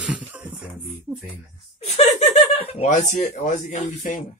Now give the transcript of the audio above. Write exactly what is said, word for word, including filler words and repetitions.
It's gonna be famous. Why is he? Why is he gonna be famous?